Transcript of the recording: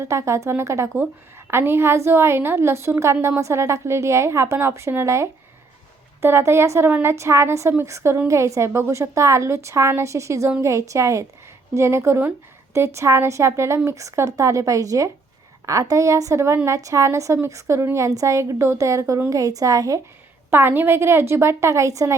टाका अथवा नका टाकू. आणि हा जो आहे ना लसूण कांदा मसाला टाकलेली आहे, हा पण ऑप्शनल आहे. तर आता या सर्वांना छान असं मिक्स करून घ्यायचं आहे. बघू शकता आलू छान असे शिजवून घ्यायचे आहेत, जेणेकरून ते छान असे आपल्याला मिक्स करता आले पाहिजे. आता या सर्वांना छान असं मिक्स करून यांचा एक डो तयार करून घ्यायचा आहे. पाणी वगैरे अजिबात टाकायचं नाही.